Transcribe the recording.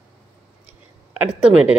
അടുത്ത മെഡൽ.